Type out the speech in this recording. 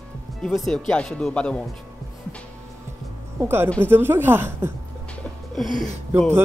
E você, o que acha do Battleborn? Bom, cara, eu pretendo jogar. Meu plano.